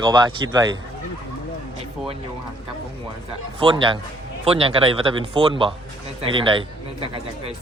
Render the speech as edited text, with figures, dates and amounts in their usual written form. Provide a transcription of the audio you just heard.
ก็ว่าคิดไว้ ไอโฟนอยู่หักกับหัวจะ โฟนหยังโฟนหยังก็ได้ว่าแต่เป็นโฟนบ่ ในใจ นี่จังใด ในใจก็อยากได้